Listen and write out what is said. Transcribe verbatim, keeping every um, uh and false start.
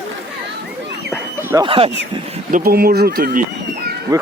Давай, допоможу тобі.